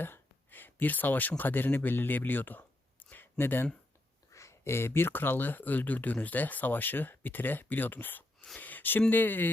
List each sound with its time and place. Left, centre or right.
0.0 s speech: left
3.1 s a sound: left
4.3 s speech: left